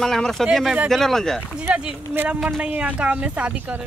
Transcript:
माने हमरा सदिया में देले रहलन जा। जीजा जी, मेरा मन नहीं है यहाँ गांव में शादी करे।